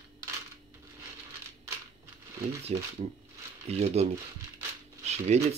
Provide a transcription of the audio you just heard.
Видите, ее домик шевелится.